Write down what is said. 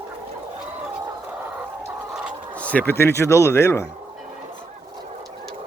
Sepetin içi dolu değil mi?